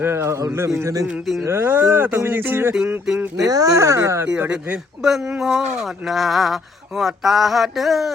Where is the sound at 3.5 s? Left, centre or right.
Right.